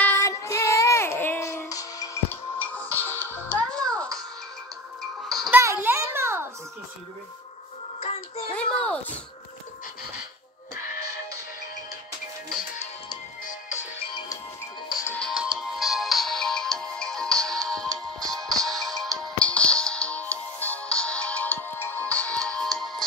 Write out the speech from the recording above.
¡Vamos! ¡Bailemos! Esto sirve. ¡Cantemos!